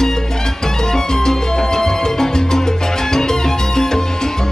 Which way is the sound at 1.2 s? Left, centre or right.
Centre.